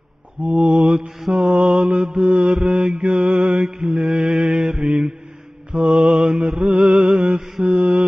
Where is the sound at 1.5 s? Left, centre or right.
Right.